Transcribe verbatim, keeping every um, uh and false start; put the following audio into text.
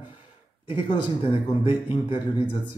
E che cosa si intende con deinteriorizzazione?